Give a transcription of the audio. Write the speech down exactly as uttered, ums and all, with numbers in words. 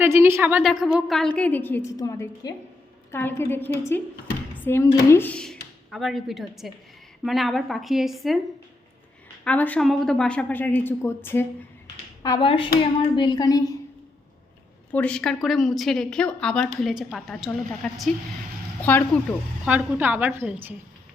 একটা জিনিস আবার দেখাবো, কালকেই দেখিয়েছি তোমাদেরকে, কালকে দেখিয়েছি সেম জিনিস আবার রিপিট হচ্ছে। মানে আবার পাখি এসছে, আবার সম্ভবত বাসা ফাসা কিছু করছে, আবার সে আমার বেলকানি পরিষ্কার করে মুছে রেখেও আবার ফেলেছে পাতা। চলো দেখাচ্ছি, খড়কুটো, খড়কুটো আবার ফেলছে।